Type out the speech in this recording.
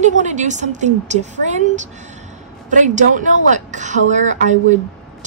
I want to do something different, but I don't know what color I would